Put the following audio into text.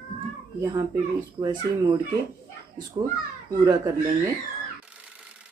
यहाँ पे भी इसको ऐसे ही मोड़ के इसको पूरा कर लेंगे।